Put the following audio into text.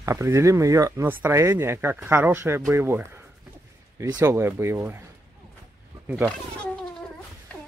Определим ее настроение как хорошее боевое. Веселое боевое. Да.